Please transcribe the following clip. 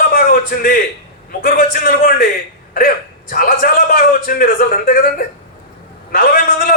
బాగా వచ్చింది. ముగ్గురికి వచ్చింది అనుకోండి, అరే చాలా చాలా బాగా వచ్చింది రిజల్ట్, అంతే కదండి. 40 మందిలో.